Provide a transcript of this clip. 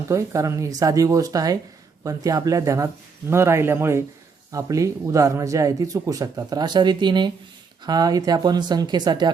सांगतोय, कारण ही साधी गोष्ट आहे, पण ती आपल्या ध्यानात न राहिल्यामुळे आपली उदाहरणं जी आहे ती चुकू शकतात. तर अशा रीतीने हा इथे आपण संख्येसाठी.